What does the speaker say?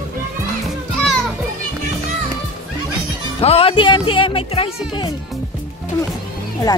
Oo, DM, DM, may tricycle. Wala.